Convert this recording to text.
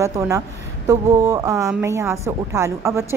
हो ना तो वो मैं यहाँ से उठा लूँ। अब अच्छा।